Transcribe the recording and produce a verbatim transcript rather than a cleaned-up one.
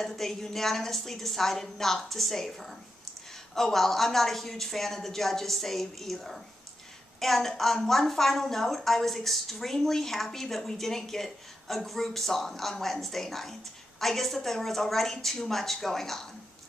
That they unanimously decided not to save her. Oh well, I'm not a huge fan of the judges' save either. And on one final note, I was extremely happy that we didn't get a group song on Wednesday night. I guess that there was already too much going on.